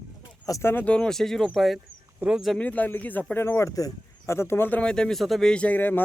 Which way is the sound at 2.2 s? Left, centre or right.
Right.